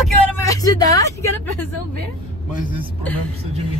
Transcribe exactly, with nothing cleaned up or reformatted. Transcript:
Que eu era maior de idade, que era pra resolver. Mas esse problema precisa de mim.